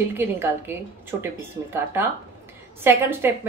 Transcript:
छिलके निकाल के छोटे पीस में काटा। सेकंड स्टेप में।